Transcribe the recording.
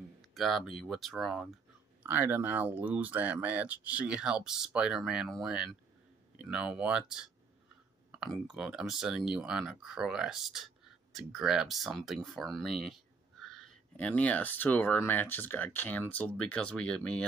Gobby, what's wrong? I did not lose that match. She helped Spider-Man win. You know what? I'm sending you on a quest to grab something for me. And yes, two of our matches got canceled because me